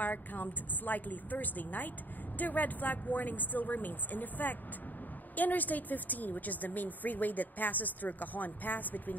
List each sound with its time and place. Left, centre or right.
0.0 s speech: left